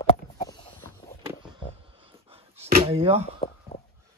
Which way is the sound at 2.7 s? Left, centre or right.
Centre.